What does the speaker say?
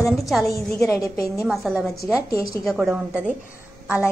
కదండి, చాలా ఈజీగా రెడీ అయిపోయింది మసాలా మజ్జిగ, టేస్టీగా కూడా ఉంటుంది. అలాగే.